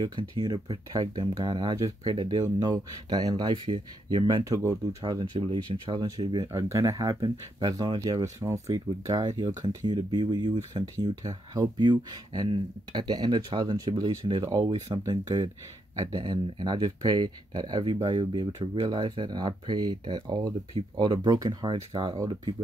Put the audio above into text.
You'll continue to protect them, God. And I just pray that they'll know that in life you're meant to go through trials and tribulation. Trials and tribulation are going to happen, but as long as you have a strong faith with God, He'll continue to be with you. He'll continue to help you. And at the end of trials and tribulation, there's always something good at the end. And I just pray that everybody will be able to realize that. And I pray that all the people, all the broken hearts, God, all the people